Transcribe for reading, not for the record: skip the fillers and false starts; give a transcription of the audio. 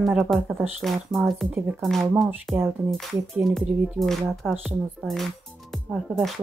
Merhaba arkadaşlar, Magazin TV kanalıma hoş geldiniz. Yepyeni bir videoyla karşınızdayım. Arkadaşlar.